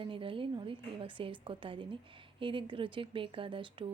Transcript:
ಇದರಲ್ಲಿ ನೋಡಿ ಇವಾಗ ಸೇರಿಸ್ಕೊತಾ ಇದ್ದೀನಿ. ಇದಕ್ಕೆ ರುಚಿಗೆ ಬೇಕಾದಷ್ಟು.